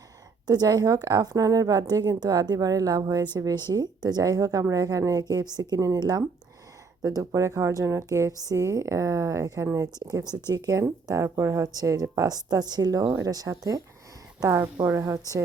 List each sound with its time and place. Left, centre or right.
0.4 s a woman's voice: right
3.3 s a woman's voice: right
5.2 s a woman's voice: right
7.3 s a woman's voice: right
8.4 s a woman's voice: right
11.1 s a woman's voice: right
14.4 s a woman's voice: right